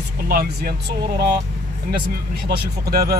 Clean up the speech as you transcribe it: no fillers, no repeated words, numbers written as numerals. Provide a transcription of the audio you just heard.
الله مزيان. تصوروا راه الناس من 11 الفوق دابا.